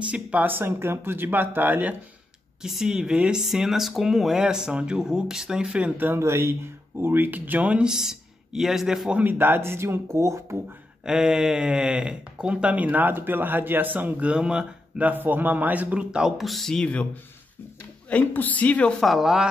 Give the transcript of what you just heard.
Se passa em campos de batalha que se vê cenas como essa, onde o Hulk está enfrentando aí o Rick Jones e as deformidades de um corpo contaminado pela radiação gama da forma mais brutal possível. É impossível falar.